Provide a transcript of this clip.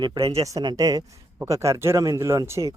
ఇప్పుడు ఏం చేస్తానంటే ఒక ఖర్జూరం ఇందులోంచి.